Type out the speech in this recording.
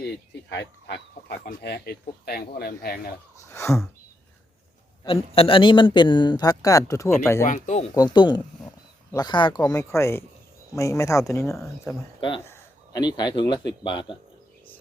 ที่ขายผักเพราะผักมันแพงไอ้พวกแตงพวกอะไรมันแพงไงล่ะ อันนี้มันเป็นผักกาดทั่วๆไปใช่ไหม อันนี้กวางตุ้ง กวางตุ้ง ราคาก็ไม่ค่อยไม่เท่าตัวนี้นะใช่ไหม ก็อันนี้ขายถุงละ10 บาทอะ